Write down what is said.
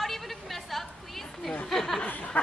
Even if you mess up, please.